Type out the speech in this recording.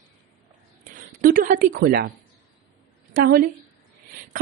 দুটো হাতই খোলা। তাহলে?